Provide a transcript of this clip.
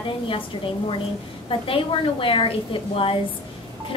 Yesterday morning, but they weren't aware if it was.